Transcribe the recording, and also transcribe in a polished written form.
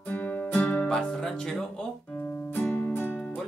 Vals ranchero o